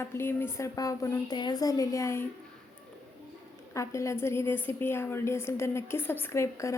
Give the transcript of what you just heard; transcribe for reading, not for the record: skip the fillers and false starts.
आपली मिसळपाव बनवून तयार झालेली आहे. आपल्याला जर ही रेसिपी आवडली असेल तर नक्की सबस्क्राईब करा.